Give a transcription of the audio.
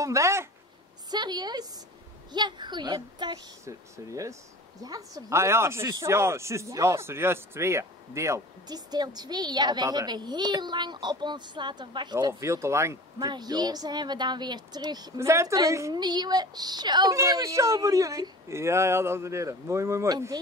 Bij? Serieus? Ja, goeiedag. Serieus? Ja, serieus. Ah ja, juist, ja, juist, ja, serieus, twee deel. Het is deel 2, ja, wij hebben heel lang op ons laten wachten. Ja, veel te lang. Maar hier zijn we dan weer terug met We zijn terug. Een nieuwe show. Een nieuwe show voor jullie. Ja, dames en heren. Mooi, mooi, mooi. En